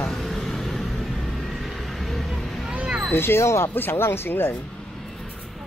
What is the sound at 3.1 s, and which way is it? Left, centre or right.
Speech, left.